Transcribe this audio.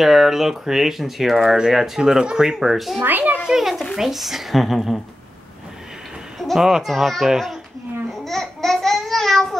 Their little creations here are, they got two little creepers. Mine actually has a face. Oh, it's a hot day. Yeah. This is an alpha.